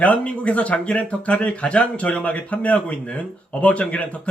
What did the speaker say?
대한민국에서 장기 렌터카를 가장 저렴하게 판매하고 있는 어바웃 장기 렌터카.